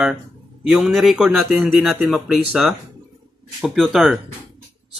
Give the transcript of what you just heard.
Yung ni-record natin, hindi natin ma-play sa computer.